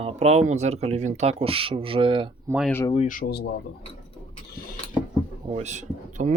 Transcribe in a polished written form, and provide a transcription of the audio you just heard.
правому дзеркалі він також вже майже вийшов з ладу. Ось. Тому.